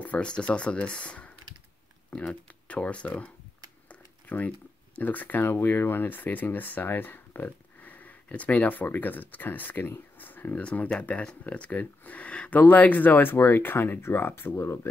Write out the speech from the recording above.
First, there's also this, you know, torso joint. It looks kind of weird when it's facing this side, but it's made up for it because it's kind of skinny and it doesn't look that bad. So that's good. The legs, though, is where it kind of drops a little bit.